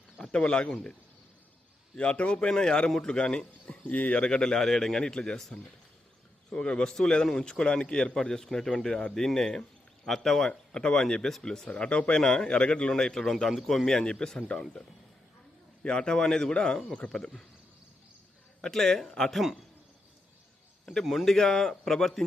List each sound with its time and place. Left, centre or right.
0.3 s speech: left
2.0 s speech: left
3.8 s speech: left
4.3 s speech: left
6.5 s speech: left; by 10.5 s centre
10.5 s speech: left
11.7 s speech: left
12.2 s a man's voice: centre
13.9 s speech: left
15.8 s speech: left
18.7 s speech: centre
19.3 s a man's voice: centre
21.0 s a man's voice: centre
21.3 s speech: centre